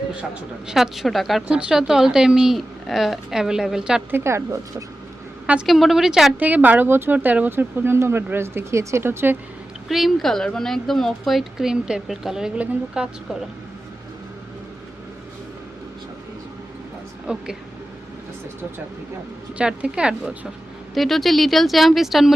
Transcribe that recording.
700 টাকা। 700 টাকা। আর খুচরা তো অল টাইমই অ্যাভেলেবেল। 4 থেকে 8 বছর। আজকে মোটামুটি 4 থেকে 12 বছর, 13 বছর পর্যন্ত আমরা ড্রেস দেখিয়েছি। এটা হচ্ছে ক্রিম কালার, মানে একদম off white cream টাইপের কালার। এগুলো কিন্তু কাজ করা। সাথে এই যে প্লাজো। ওকে। এটা সাইজটাও 4 থেকে 8 বছর। 4 থেকে 8 বছর। তো এটা হচ্ছে little champ eastern.